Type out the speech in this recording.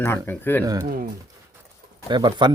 ฮอดกลางคืน เออ แต่บัดฝัน